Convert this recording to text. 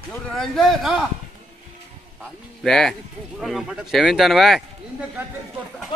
లే క్షమించాను బాయ్.